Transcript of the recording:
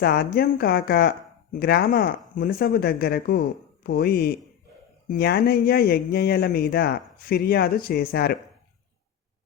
సాధ్యం కాక గ్రామ మునసబు దగ్గరకు పోయి జ్ఞానయ్య యజ్ఞయ్యల మీద ఫిర్యాదు చేశారు.